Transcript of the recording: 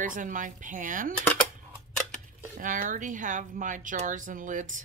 In my pan, and I already have my jars and lids.